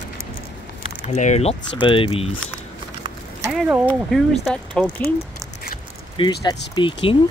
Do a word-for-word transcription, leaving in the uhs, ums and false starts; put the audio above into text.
Hello, lots of babies. Hello, who is that talking? Who's that speaking?